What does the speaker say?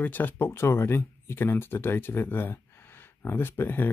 Test booked already, you can enter the date of it there. Now this bit here